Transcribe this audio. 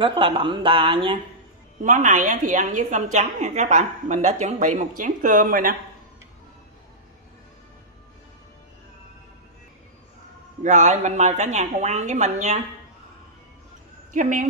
Rất là đậm đà nha. Món này thì ăn với cơm trắng nha các bạn. Mình đã chuẩn bị một chén cơm rồi nè. Rồi mình mời cả nhà cùng ăn với mình nha. Cái miếng.